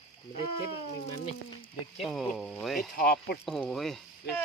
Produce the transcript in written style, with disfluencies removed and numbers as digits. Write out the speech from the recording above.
ไม่ได้เก็บอะแมงมันนี่ เดี๋ยวเก็บ โอ้ย เห็ดถอบปุ๊บ โอ้ย